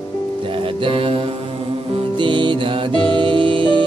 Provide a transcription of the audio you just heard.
哒哒滴答滴。